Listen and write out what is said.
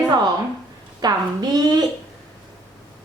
สองกัมบี้